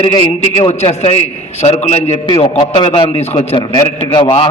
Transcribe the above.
ఇంటికే వచ్చేస్తాయి సరుకులు అని చెప్పి ఒక కొత్త విధానం తీసుకొచ్చారు. డైరెక్ట్గా.